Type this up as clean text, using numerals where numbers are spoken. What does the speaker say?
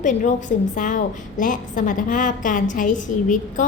เป็นโรคซึมเศร้า และสมรรถภาพการใช้ชีวิตก็